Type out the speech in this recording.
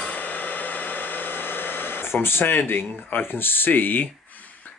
From sanding, I can see